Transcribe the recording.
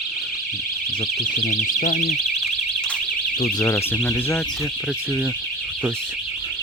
В запущеному стані. Тут зараз сигналізація працює, хтось.